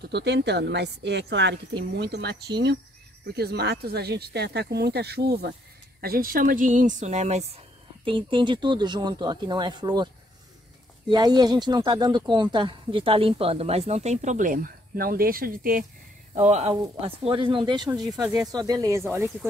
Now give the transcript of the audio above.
Tô tentando, mas é claro que tem muito matinho, porque os matos a gente tá com muita chuva. A gente chama de inso, né? Mas tem de tudo junto, ó, que não é flor. E aí a gente não tá dando conta de tá limpando, mas não tem problema. Não deixa de ter... As flores não deixam de fazer a sua beleza. Olha que coisa.